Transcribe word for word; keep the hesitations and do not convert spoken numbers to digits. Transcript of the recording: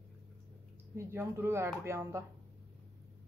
Videom duruverdi bir anda.